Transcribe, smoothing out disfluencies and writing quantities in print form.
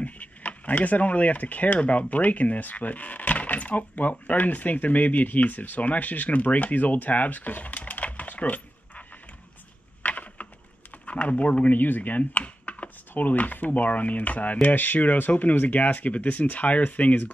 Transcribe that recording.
I guess I don't really have to care about breaking this, but oh, well, I'm starting to think there may be adhesive. So I'm actually just going to break these old tabs because screw it. It's not a board we're going to use again. It's totally foobar on the inside. Yeah, shoot, I was hoping it was a gasket, but this entire thing is